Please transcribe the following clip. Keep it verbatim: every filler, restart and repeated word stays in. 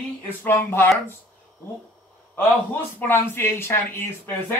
Strong verbs whose pronunciation is present.